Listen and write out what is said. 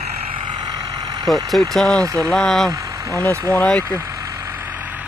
Put 2 tons of lime on this 1 acre.